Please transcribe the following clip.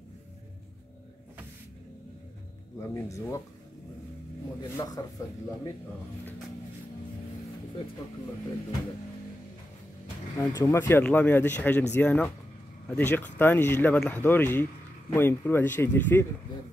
lamé مزوق، الموديل الآخر في هاد lamé. وفيه تبارك الله فيه اللونات. هانتوما في هاد lamé هذا شي حاجة مزيانه، هذا يجي قفطان، يجي جلاب هاد الحضور، يجي المهم كل واحد اش يدير فيه.